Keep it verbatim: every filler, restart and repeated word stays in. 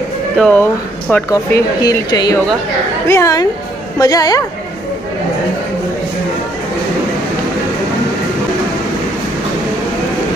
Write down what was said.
तो hot coffee ही चाहिए होगा। विहान, मज़ा आया?